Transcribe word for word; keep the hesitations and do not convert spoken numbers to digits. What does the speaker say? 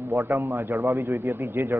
Bottom જળવાવી જોઈતી હતી, જે.